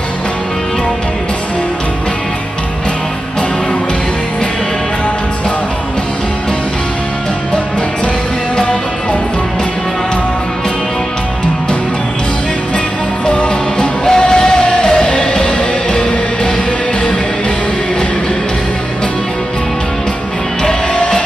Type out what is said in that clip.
Chromium steel. And we're waiting here in Allentown, but they're taking all the coal from the ground. The union people cry, hey.